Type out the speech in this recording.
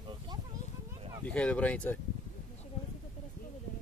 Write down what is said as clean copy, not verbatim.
Dýchaj do branice.